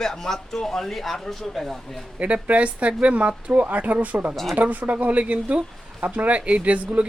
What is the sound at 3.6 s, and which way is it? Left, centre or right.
Speech, right.